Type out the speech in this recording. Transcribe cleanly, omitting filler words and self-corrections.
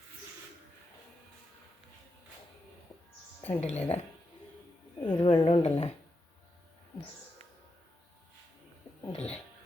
കണ്ടില്ലേ, ഇതാ ഇത് വെള്ളമുണ്ടല്ലോ, ഉണ്ടല്ലേ.